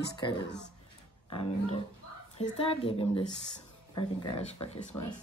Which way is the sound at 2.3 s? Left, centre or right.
Centre.